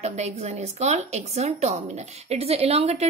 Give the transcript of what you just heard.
Of the axon is called axon terminal. It is an elongated